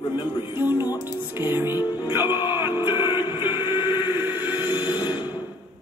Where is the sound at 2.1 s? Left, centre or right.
Right.